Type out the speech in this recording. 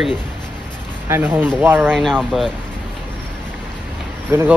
I'm holding the water right now, but I'm gonna go.